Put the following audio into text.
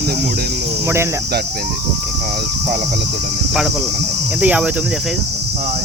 3 ఏళ్ళు. 3 ఏళ్ళ. దాటిపోయింది. పాలపల్ల దూడ. పాలపల్ల. ఎంత? 59 సైజు?